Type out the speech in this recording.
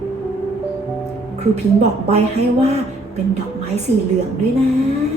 ครูพิงค์บอกใบให้ว่าเป็นดอกไม้สีเหลืองด้วยนะ